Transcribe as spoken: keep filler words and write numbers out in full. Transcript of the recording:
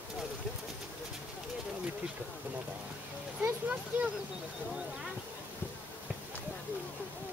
Har vi tittat på några. Först måste jag.